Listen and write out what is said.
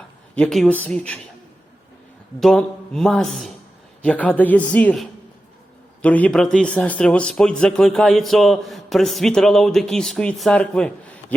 який освічує, до мазі, яка дає зір. Дорогі брати і сестри, Господь закликає цього пресвітера Лаодикійської церкви.